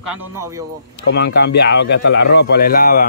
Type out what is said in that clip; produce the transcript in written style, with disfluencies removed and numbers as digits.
Buscando novio, vos. Cómo han cambiado, que hasta la ropa les lavan.